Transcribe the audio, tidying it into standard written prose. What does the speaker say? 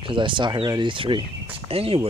Because I saw her at E3. Anyway.